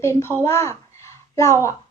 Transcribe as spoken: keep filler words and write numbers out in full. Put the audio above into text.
เป็นเพราะว่า เราอะ